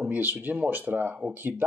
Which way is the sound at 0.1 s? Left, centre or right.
Right.